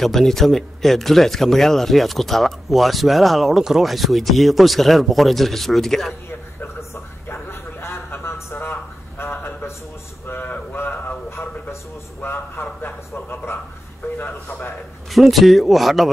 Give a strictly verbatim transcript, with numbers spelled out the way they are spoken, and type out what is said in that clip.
Banitame ee duleedka magaalada Riyaad ku taala? Waa su-aalaha la odhan karo waxa isweydiiyey qoyska reer boqor ee dalka Sacuudiga. هي القصة، يعني نحن الآن أمام صراع آه، البسوس آه، و- أو حرب البسوس وحرب داحس والغبراء بين القبائل. Runtii waxaa dhaba.